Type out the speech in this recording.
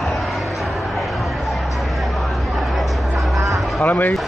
好了没？